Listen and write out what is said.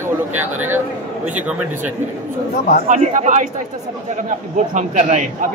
वो लोग क्या करेगा, वैसे गवर्नमेंट डिसाइड करेगा। अनित थापा आहिस्ता आहिस्ता सभी जगह में अपनी बोर्ड फॉर्म कर रहे हैं। अभी।